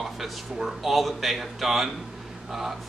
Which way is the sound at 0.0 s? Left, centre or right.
Centre.